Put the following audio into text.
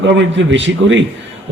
আমরা একটু বেশি করি।